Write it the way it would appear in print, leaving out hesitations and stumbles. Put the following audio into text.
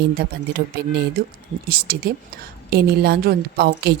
ಬಂದಿರೋ ಬೆಣ್ಣೆ ಇದು ಇಷ್ಟಿದೆ. ಏನಿಲ್ಲ ಅಂದರೂ ಒಂದು ಪಾವು ಕೆಜಿ.